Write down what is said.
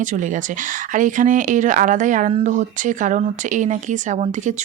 চলে গেছে। আর এখানে এর আলাদাই আনন্দ হচ্ছে, কারণ হচ্ছে এই নাকি শ্রাবন্তীকে।